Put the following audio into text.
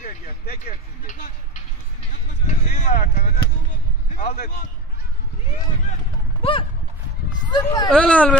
Tek yer çizgi. Kim var arkada? Aldık. Helal be.